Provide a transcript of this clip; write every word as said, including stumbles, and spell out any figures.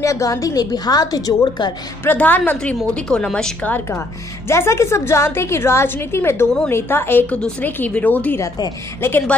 गांधी ने भी हाथ जोड़कर प्रधानमंत्री मोदी को नमस्कार कहा। जैसा कि सब जानते हैं कि राजनीति में दोनों नेता एक दूसरे की विरोधी रहते हैं, लेकिन।